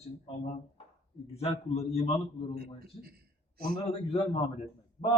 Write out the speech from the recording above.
Için, Allah'ın güzel kulları, imanlı kulları olmaları için onlara da güzel muamele etmek.